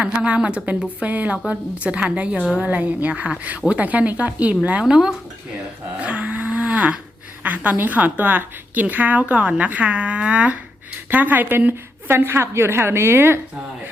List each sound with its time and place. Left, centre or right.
0.0 s a woman's voice: centre
6.0 s livestock: right
7.4 s a woman's voice: right